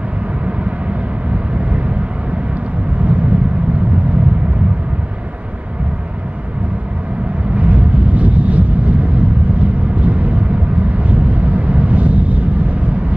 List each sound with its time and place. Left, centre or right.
3.0 s vehicle: right
7.5 s vehicle: right